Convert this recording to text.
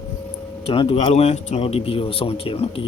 ကျွန်တော်တို့အားလုံးပဲကျွန်တော်တို့ဒီဗီဒီယိုစောင့်ကြည့်ပါနော်။ဒီ